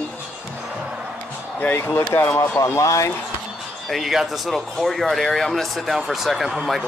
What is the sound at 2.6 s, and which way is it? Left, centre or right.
Speech, left.